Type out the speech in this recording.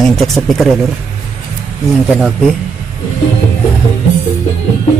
Cek speaker ya lur. Ini yang channel B.